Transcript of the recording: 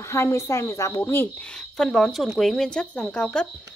20 cm với giá 4.000. Phân bón trùn quế nguyên chất dòng cao cấp.